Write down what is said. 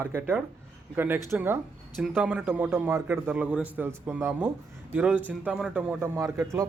Market yard. ఇంకా next ఇంకా Chintamani tomato market ధరల గురించి తెలుసుకుందాము. ఈరోజు చింతామణి టమోటా మార్కెట్లో.